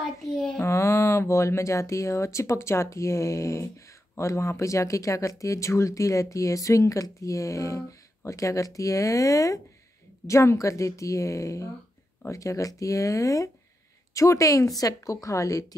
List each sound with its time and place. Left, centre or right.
0.6 s speech: left